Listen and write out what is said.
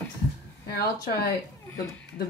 Here, I'll try the.